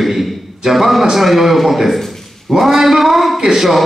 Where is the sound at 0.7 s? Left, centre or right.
Centre.